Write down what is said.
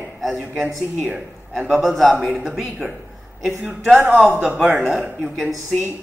as you can see here, and bubbles are made in the beaker. If you turn off the burner, you can see